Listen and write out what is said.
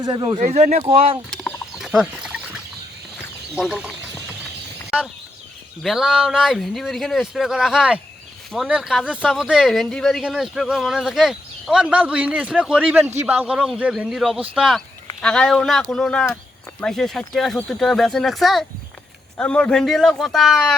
যাবে। এই জন্য কোয়াং। আর বেলাও নাই, ভেন্ডি বাড়িখানে স্প্রে করা খায়। মনের কাজের চাপতে ভেন্ডি বাড়িখানে স্প্রে করা মনে থাকে। আমার বাল ভেন্ডি স্প্রে করিবেন কি বাল করং, যে ভেন্ডির অবস্থা আগায়ও না কোনো না, মাইসে 60 টাকা 70 টাকা বেচে নাকছে। আর মোর ভেন্ডি এলো কথা।